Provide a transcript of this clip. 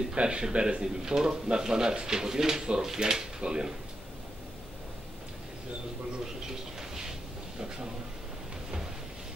1 березня, вівторок, на 12 годину 45 хвилин. Я дозволю, ваша честь. Так само.